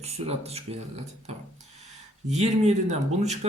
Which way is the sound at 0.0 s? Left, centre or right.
Centre.